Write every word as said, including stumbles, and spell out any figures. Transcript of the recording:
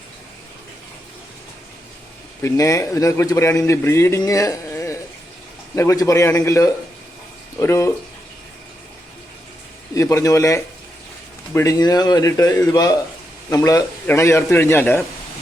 പിന്നെ ഇതിനെക്കുറിച്ച് പറയുകയാണെങ്കിൽ, ബ്രീഡിങ്ങിനെ കുറിച്ച് പറയുകയാണെങ്കിൽ, ഒരു ഈ പറഞ്ഞ പോലെ ബ്രീഡിങ്ങിന് വേണ്ടിയിട്ട് ഇത് നമ്മൾ ഇണ ചേർത്ത് കഴിഞ്ഞാൽ.